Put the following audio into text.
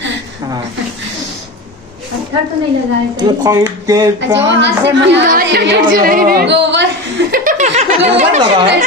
हाँ। पत्थर तो नहीं लगाए। वो खरीद के जो हाथ से गोबर। गोबर लगा।